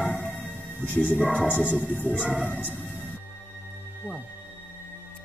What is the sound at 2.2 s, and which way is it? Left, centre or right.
Speech, right.